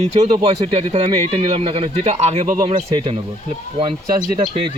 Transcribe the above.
নিচেও তো 65 আছে, তাহলে আমি এইটা নিলাম না কেন? যেটা আগে পাবো আমরা সেইটা নেবো। তাহলে 50 যেটা পেয়েছি।